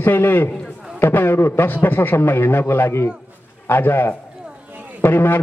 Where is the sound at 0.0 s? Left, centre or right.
Left.